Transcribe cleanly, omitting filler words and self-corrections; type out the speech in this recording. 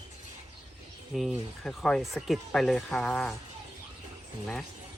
นี่ค่อยๆสะกิดไปเลยค่ะ เห็นไหม